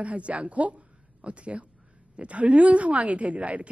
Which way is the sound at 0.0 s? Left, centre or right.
Right.